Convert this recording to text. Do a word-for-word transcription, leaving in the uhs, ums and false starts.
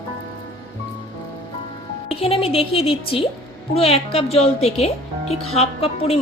এখানে আমি দেখিয়ে দিচ্ছি পুরো এক কাপ জল থেকে ঠিক হাফ কাপ পরিমাণ।